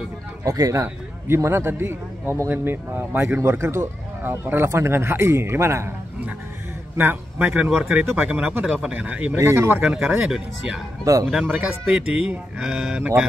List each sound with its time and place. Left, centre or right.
0.4 s speech: right
0.8 s a man's voice: right
7.0 s a man's voice: right
7.7 s speech: centre
8.0 s a man's voice: right
8.3 s speech: centre
9.4 s a man's voice: right
9.8 s speech: centre
11.1 s speech: right
11.4 s a man's voice: centre
11.8 s speech: centre